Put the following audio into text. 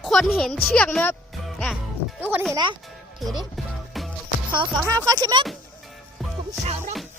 คนเห็นเชือกไหมครับอ่ะทุกคนเห็นนะ ถือดิ ขอห้ามเข้าใช่ไหมครับ ผมชาวร็อก